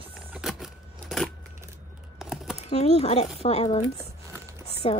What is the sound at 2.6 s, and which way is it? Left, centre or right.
Speech, left.